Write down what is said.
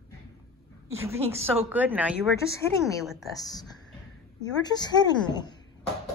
You're being so good now. You were just hitting me with this. You were just hitting me.